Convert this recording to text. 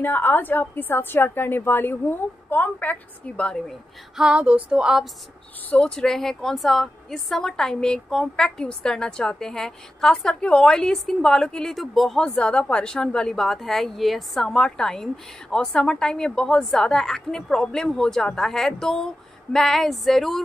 आज आपके साथ शेयर करने वाली हूँ कॉम्पैक्ट्स के बारे में। हाँ दोस्तों, आप सोच रहे हैं कौन सा इस समर टाइम में कॉम्पैक्ट यूज़ करना चाहते हैं, खास करके ऑयली स्किन वालों के लिए तो बहुत ज़्यादा परेशान वाली बात है ये समर टाइम। और समर टाइम में बहुत ज़्यादा एक्ने प्रॉब्लम हो जाता है, तो मैं ज़रूर